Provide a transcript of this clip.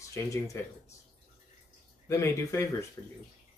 Exchanging tales. They may do favors for you.